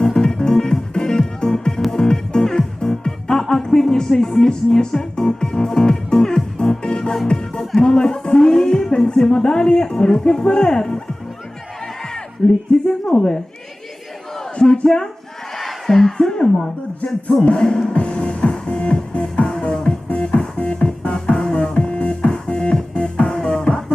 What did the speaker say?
А активніше і смішніше. Молодці! Танцюємо далі. Руки вперед. Лікті зігнули. Чуча. Танцюємо. Gentleman.